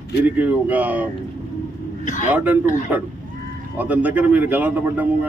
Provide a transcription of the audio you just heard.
దీనికి ఒక గార్డ్ అంటూ ఉంటాడు. అతని దగ్గర మీరు గలాట పడ్డాము.